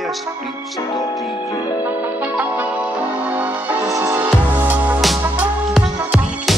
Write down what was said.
Beats.eu. This is a hip hop beat.